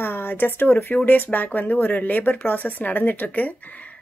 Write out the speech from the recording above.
Just ஒரு few days back வந்து ஒரு லேபர் ப்ராசஸ் நடந்துட்டுருக்கு.